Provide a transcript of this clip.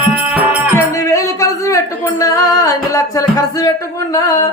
ఎన్ని వేలు ఖర్చు పెట్టుకున్నా, ఎన్ని లక్షలు ఖర్చు పెట్టుకున్నా.